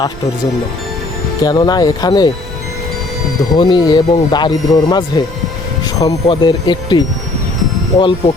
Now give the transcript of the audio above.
রাষ্ট্রের জন্য। কেননা এখানে ধনী এবং দারিদ্র্যর মাঝে সম্পদের একটি অল্প।